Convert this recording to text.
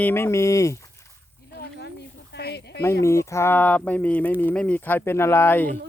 ไม่มี ไม่มีครับ ไม่มี ไม่มี ไม่มีใครเป็นอะไร